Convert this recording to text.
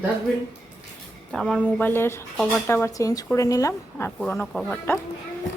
তো আমার মোবাইলের কভারটা আবার চেঞ্জ করে নিলাম, আর পুরোনো কভারটা।